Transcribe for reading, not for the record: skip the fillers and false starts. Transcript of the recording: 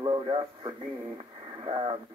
Load up for me.